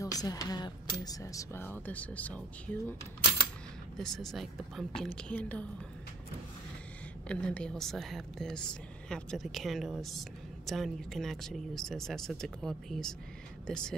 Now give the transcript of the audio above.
Also have this as well. This is so cute. This is like the pumpkin candle. And then they also have this, after the candle is done, you can actually use this as a decor piece. This